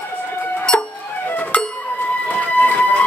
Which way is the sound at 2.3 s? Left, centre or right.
Left.